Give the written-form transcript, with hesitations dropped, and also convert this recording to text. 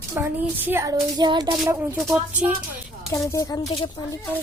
বানিয়েছি। আর ওই জায়গাটা আমরা উঁচু করছি, কেন যে এখান থেকে পানি।